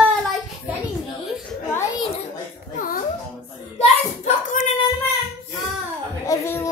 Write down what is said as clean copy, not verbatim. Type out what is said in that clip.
Like getting me, right? Huh? There's popcorn and M&M's. Everyone.